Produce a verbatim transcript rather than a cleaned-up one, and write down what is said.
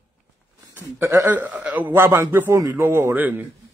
Ẹ ẹ ẹ wá bá ń gbé fóònù yìí lọ́wọ́ ọ̀rẹ́ mi.